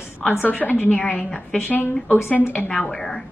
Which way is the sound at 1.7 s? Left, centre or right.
Left.